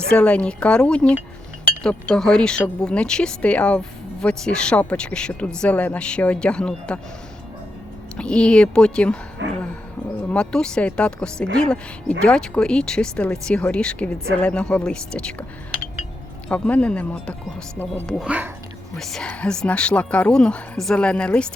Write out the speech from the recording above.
Зеленій каруні. Тобто горішок був не чистий, а в оцій шапочці, що тут зелена, ще одягнута. І потім матуся і татко сиділи, і дядько, і чистили ці горішки від зеленого листячка. А в мене нема такого, слава Богу. Ось знайшла каруну, зелене листя.